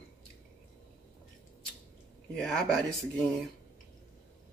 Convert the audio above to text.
Yeah, I buy this again.